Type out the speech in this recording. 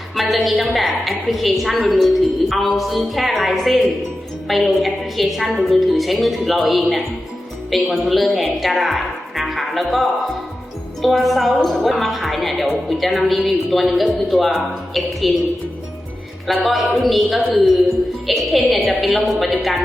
มันจะมีตั้งแต่แอปพลิเคชันบนมือถือ เอาซื้อแค่ license ไปลงแอปพลิเคชันบนมือถือใช้มือถือเราเองเนี่ย เป็น controller แทนก็ได้นะคะ แล้วก็ ตัวเซารู้สึกว่ามาขายเนี่ย เดี๋ยวปุ๋ยจะนำรีวิวอีกตัวหนึ่งก็คือตัว X10 แล้วก็รุ่นนี้ก็คือ X10 เนี่ยจะเป็นระบบปฏิบัติการ